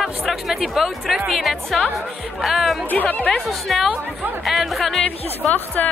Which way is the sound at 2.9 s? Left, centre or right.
Left.